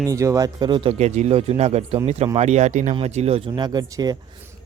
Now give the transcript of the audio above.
જો વાત કરું તો કે જિલ્લો જુનાગઢ, તો મિત્રો, માળિયા હાટીનામાં જિલ્લો જુનાગઢ છે.